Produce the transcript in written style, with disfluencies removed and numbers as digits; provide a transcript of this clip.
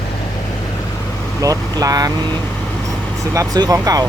รถร้าน รับซื้อของเก่า